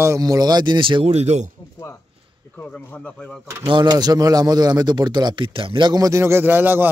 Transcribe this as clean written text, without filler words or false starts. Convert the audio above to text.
Homologada y tiene seguro y todo. Un quad. Es con lo que mejor anda para ir al campo. No, no, eso es mejor la moto que la meto por todas las pistas. Mira cómo he tenido que traerla.